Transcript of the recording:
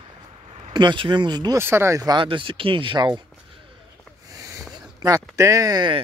Nós tivemos duas saraivadas de Kinjal. Até